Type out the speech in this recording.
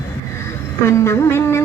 പൊന്നും മിന്നും.